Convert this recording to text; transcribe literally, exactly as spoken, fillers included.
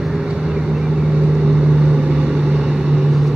(no speech)